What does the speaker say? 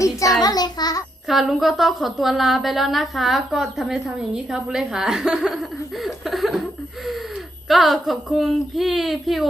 ดีใจ มากเลยครับ ค่ะลุงก็ต้องขอตัวลาไปแล้วนะคะ ก็ทำไมทำอย่างนี้ครับบุเล่ค่ะ ก็ขอบคุณพี่พี่